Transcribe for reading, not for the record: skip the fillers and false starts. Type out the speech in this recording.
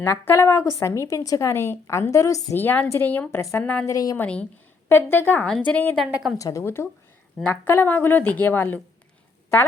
నక్కలవాగు సమీపించగానే అందరూ శ్రీ ఆంజనేయం ప్రసన్నాంజనేయం అని పెద్దగా ఆంజనేయ దండకం చదువుతూ నక్కలవాగులో దిగేవాళ్ళు. తల